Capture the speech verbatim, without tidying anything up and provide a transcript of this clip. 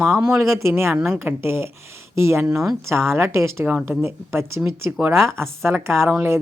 మామూలుగా తినే అన్నం కంటే ఈ అన్నం చాలా టేస్ట్గా ఉంటుంది. పచ్చిమిర్చి కూడా అస్సలు కారం లేదు.